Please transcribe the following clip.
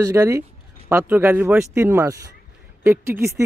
গাড়ি, মাত্র গাড়ির বয়স 3 মাস। একটি কিস্তি।